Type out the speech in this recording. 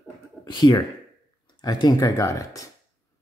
Here, I think I got it.